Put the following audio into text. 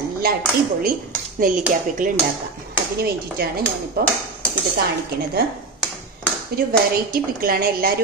നല്ല അടിപൊളി നെല്ലിക്ക പിക്കിൾ ഉണ്ടാക്കാം. അതിന് വേണ്ടിയിട്ടാണ് ഞാനിപ്പോൾ ഇത് കാണിക്കണത്. ഒരു വെറൈറ്റി പിക്കിളാണ്. എല്ലാവരും.